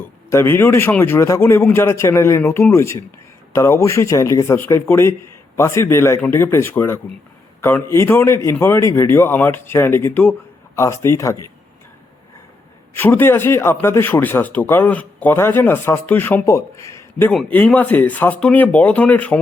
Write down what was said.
তাই ভিডিওটির সঙ্গে জুড়ে থাকুন এবং যারা চ্যানেলে নতুন রয়েছেন তারা অবশ্যই চ্যানেলটিকে সাবস্ক্রাইব করে পাশের বেল আইকনটিকে প্রেস করে রাখুন, কারণ এই ধরনের ইনফরমেটিভ ভিডিও আমার চ্যানেলে কিন্তু আসতেই থাকে। শুরুতেই আসি আপনাদের শরীর স্বাস্থ্য, কারণ কথা আছে না, স্বাস্থ্যই সম্পদ। দেখুন, এই মাসে স্বাস্থ্য নিয়ে বড় ধরনের